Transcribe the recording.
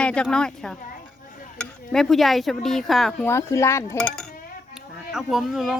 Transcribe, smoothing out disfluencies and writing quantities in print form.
จักน้อยค่ะ แม่ผู้ใหญ่สวัสดีค่ะ หัวคือล้านแท้ เอาผมหนูลง